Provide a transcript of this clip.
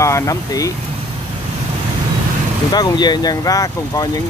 Năm Tý. Chúng ta cũng dễ nhận ra cũng có những.